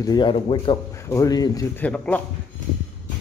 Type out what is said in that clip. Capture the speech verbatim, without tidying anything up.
Today I don't wake up early until ten o'clock.